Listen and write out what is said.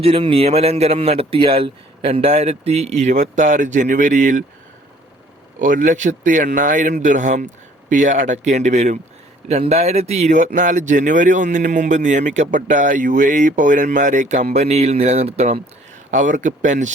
നിയമലംഘനം നടത്തിയാൽ 2026 ജനുവരിയിൽ 1,08,000 ദിർഹം പിഴ അടക്കേണ്ടി വരും. 2024 ജനുവരി 1-ന് മുമ്പ് നിയമിക്കപ്പെട്ട UAE പൗരന്മാരെ കമ്പനിയിൽ നിലനിർത്തണം. അവർക്ക് പെൻഷൻ.